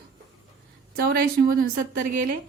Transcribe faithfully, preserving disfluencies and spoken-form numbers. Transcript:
चौऱ्याऐंशीमधून सत्तर गेले.